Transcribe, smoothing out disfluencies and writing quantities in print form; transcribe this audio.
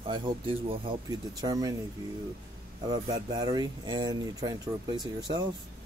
I hope this will help you determine if you have a bad battery and you're trying to replace it yourself.